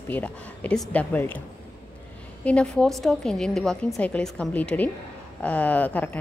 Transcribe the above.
Speed. It is doubled. In a four stroke engine, the working cycle is completed in correct.